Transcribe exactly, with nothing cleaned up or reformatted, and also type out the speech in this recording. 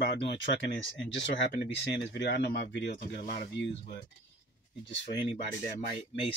About doing trucking and, and just so happen to be seeing this video. I know my videos don't get a lot of views, but just for anybody that might may.